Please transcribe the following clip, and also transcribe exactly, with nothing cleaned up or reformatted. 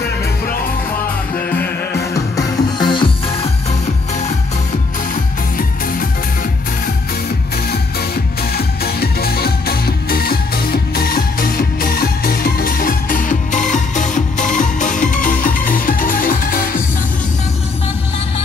Тебе пропаде.